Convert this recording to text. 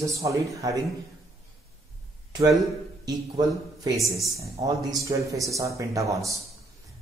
A solid having 12 equal faces, and all these 12 faces are pentagons.